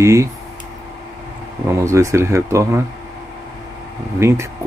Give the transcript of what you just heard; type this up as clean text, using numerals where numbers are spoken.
E vamos ver se ele retorna. 24.